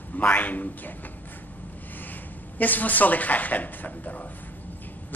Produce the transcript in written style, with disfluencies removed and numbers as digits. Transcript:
מיין געלט. איז וואס זאל איך אייך ענטפערן דערויף?